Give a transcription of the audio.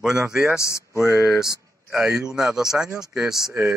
Buenos días, pues hay una 2 años que es